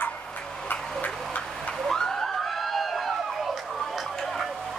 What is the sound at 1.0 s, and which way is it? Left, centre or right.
Turkey, left.